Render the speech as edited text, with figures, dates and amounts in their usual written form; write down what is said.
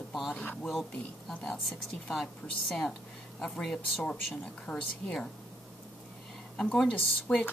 The body will be about 65% of reabsorption occurs here. I'm going to switch.